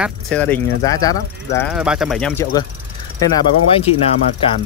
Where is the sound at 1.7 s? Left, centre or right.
Centre.